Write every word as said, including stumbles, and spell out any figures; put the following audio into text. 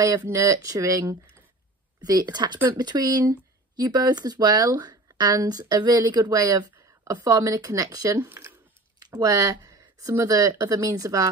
Of nurturing the attachment between you both as well, and a really good way of, of forming a connection where some other other means of art.